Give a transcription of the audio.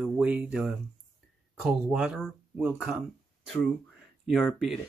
The way the cold water will come through your bidet.